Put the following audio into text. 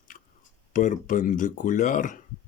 Перпендикуляр.